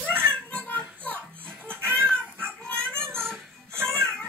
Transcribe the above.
You have big legs too. And I have a grandma named Hello.